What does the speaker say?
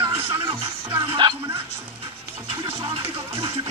We just want to pick up QTB.